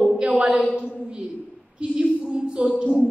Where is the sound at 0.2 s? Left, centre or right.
Right.